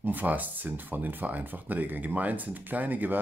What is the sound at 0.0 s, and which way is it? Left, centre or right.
Speech, right.